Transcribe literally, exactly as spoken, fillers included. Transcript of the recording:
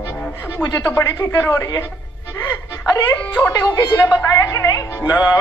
मुझे तो बड़ी फिक्र हो रही है। अरे छोटे को किसी ने बताया कि नहीं? ना।